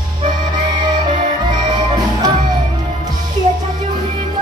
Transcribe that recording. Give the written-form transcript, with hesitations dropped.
Ay, y échate un grito.